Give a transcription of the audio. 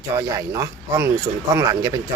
จอใหญ่เนาะกล้องส่วนกล้องหลังจะเป็นจอ